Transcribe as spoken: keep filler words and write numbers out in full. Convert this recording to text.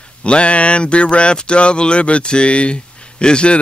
Land bereft of liberty, is it